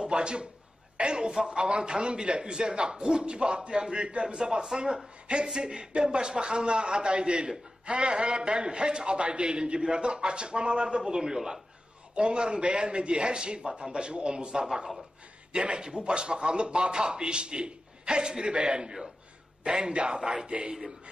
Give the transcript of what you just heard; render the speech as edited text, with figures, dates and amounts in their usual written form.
Bacım, en ufak avantanın bile üzerine kurt gibi atlayan büyüklerimize baksana. Hepsi ben başbakanlığa aday değilim. Hele hele ben hiç aday değilim gibilerden açıklamalarda bulunuyorlar. Onların beğenmediği her şey vatandaşın omuzlarına kalır. Demek ki bu başbakanlık matah bir iş değil. Hiçbiri beğenmiyor. Ben de aday değilim.